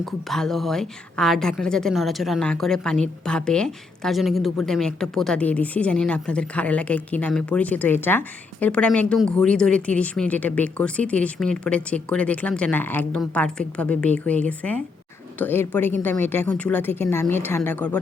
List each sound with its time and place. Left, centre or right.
0.0 s a woman's voice: centre